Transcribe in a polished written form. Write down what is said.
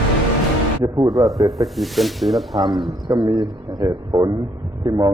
จะพูดว่าเศรษฐกิจเป็นศีลธรรมก็มีเหตุผลที่มอง